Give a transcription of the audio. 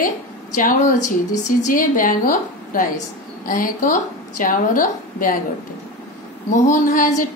ଚାଉଳ ଅଛି। This is a bag of rice. ଏହା ଏକ ଚାଉଳର ବ୍ୟାଗ ଅଟେ। Mohan has.